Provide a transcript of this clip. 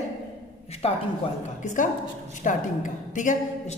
Starting coil का। किसका? Starting का, ठीक है।